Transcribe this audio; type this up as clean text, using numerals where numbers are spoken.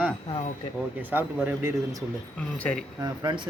ஆ, okay. Okay, சாப்பிட்டு பாரு எப்படி இருக்குதுன்னு சொல்லு. ம், சரி. ஃப்ரெண்ட்ஸ்.